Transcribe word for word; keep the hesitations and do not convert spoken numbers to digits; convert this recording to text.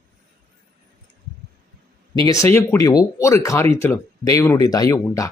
நீங்கள் செய்யக்கூடிய ஒவ்வொரு காரியத்திலும் தேவனுடைய தயவு உண்டாகும்.